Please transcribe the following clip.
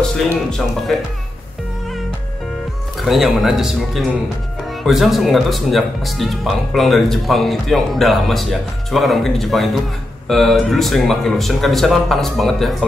Vaseline Ujang pakai karena nyaman aja sih. Mungkin Ujang nggak tahu semenjak pas di Jepang, pulang dari Jepang itu yang udah lama sih ya. Cuma karena mungkin di Jepang itu dulu sering pakai lotion, kan di sana kan panas banget ya.